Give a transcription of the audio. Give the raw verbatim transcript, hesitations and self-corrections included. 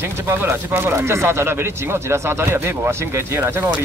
先这包过来，这包过来，这三十来卖你钱我一粒三十，你也买无啊？先加钱来，这五。